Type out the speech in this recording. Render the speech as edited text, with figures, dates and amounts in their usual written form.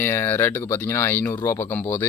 ரேட்டுக்கு பார்த்தீங்கன்னா 500 ரூவா பக்கம் போகுது.